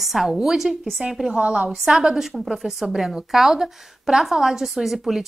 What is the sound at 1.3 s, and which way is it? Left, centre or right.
Speech, right.